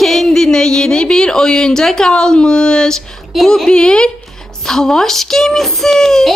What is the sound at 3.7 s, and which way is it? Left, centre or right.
Speech, left.